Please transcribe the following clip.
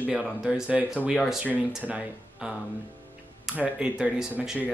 Be out on Thursday. So we are streaming tonight at 8:30, so make sure you guys